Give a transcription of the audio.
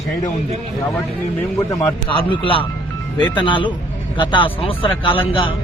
Idea ఉంది కాబట్టి మేము కూడా కార్మికుల వేతనాలు గత సంవత్సర కాలంగా.